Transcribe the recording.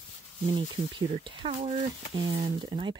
Mini computer tower and an iPad.